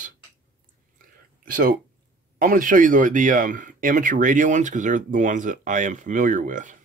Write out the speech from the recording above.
So I'm going to show you the amateur radio ones because they're the ones that I am familiar with.